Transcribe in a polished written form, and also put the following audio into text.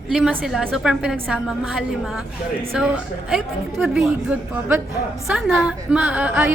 Lima sila, so parang pinagsama, Mahal Lima. So, I think it would be good po. But sana maayos.